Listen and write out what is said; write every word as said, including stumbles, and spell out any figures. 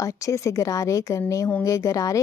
अच्छे से गरारे करने होंगे। गरारे।